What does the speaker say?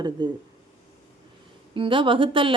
வருது. இங்கே வகுத்தல்ல.